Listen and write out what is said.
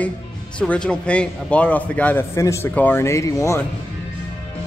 It's original paint. I bought it off the guy that finished the car in 81.